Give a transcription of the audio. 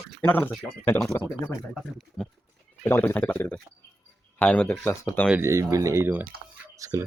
Higher ম্যাথের class করতাম এই বিল্ডিং, এই রুমে স্কুলে।